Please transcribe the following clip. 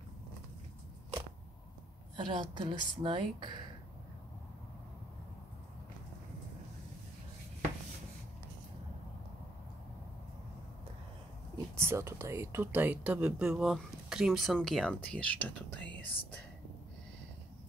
Rattlesnake. I co tutaj? Tutaj to by było Crimson Giant jeszcze tutaj jest.